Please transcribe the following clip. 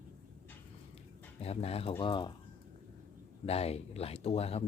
นะครับนะเขาก็ได้หลายตัวครับ